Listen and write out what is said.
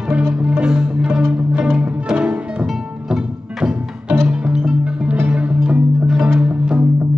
(no speech)